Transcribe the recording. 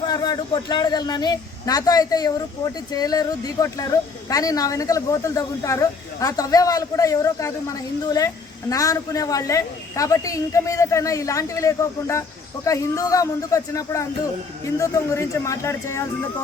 Forward కొట్లాడగలనని. నాతో అయితే ఎవరు పోటీ చేయలేరు, ఢీకొట్టలేరు. కానీ నా వెనకల గోతులు తగ్గుంటారు. ఆ తవ్వే వాళ్ళు కూడా ఎవరో కాదు, మన హిందువులే, నా అనుకునే వాళ్ళే. కాబట్టి ఇంక మీదటైనా ఇలాంటివి లేకోకుండా ఒక హిందువుగా ముందుకు వచ్చినప్పుడు హిందుత్వం గురించి మాట్లాడి చేయాల్సింది.